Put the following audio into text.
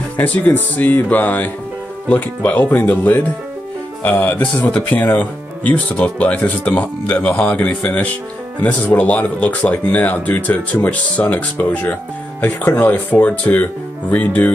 As you can see by opening the lid, this is what the piano used to look like. This is the mahogany finish, and this is what a lot of it looks like now due to too much sun exposure. I couldn't really afford to redo